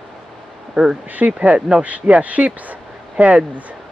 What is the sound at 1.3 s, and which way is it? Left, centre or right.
Speech, right.